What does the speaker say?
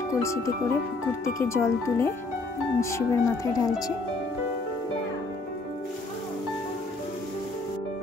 কলসিতে করে পুকুর থেকে জল তুলে শিবের মাথায় ঢালছে।